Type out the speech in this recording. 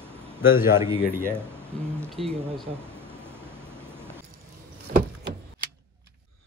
10,000 की घड़ी है। ठीक है भाई साहब।